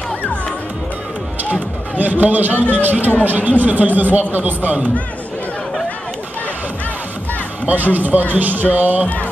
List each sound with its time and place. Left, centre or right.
1.4 s a sound: right
2.7 s speech: right
7.6 s speech: right
9.0 s mantra: left